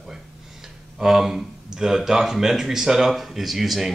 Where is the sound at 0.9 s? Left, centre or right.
Centre.